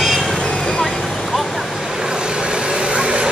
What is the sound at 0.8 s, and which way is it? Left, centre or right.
Vehicle, centre.